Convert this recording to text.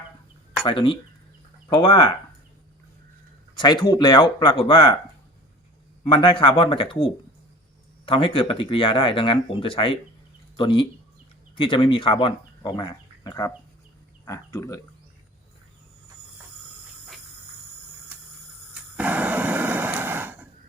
ไฟตัวนี้ เพราะว่า ใช้ธูปแล้วปรากฏว่า มันได้คาร์บอนมาจากธูป ทำให้เกิดปฏิกิริยาได้ ดังนั้นผมจะใช้ ตัวนี้ ที่จะไม่มีคาร์บอนออกมานะครับ อ่ะจุดเลย